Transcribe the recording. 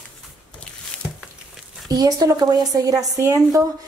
Y esto es lo que voy a seguir haciendo.